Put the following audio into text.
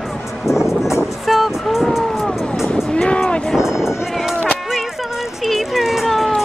So cool. No, I didn't. We saw a sea turtle.